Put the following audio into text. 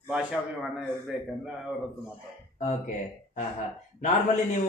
ಭಾಷಾಭಿಮಾನ ಇರ್ಬೇಕಂದ್ರೆ ಅವ್ರ ಹತ್ರ ಮಾತಾಡೋದು. ಓಕೆ, ಹಾ ಹಾ. ನಾರ್ಮಲಿ ನೀವು.